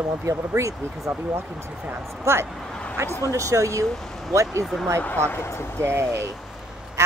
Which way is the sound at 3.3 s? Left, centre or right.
Right.